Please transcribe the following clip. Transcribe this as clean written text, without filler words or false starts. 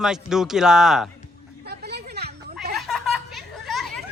มาดูกีฬา ไปเล่นสนามนู้นไป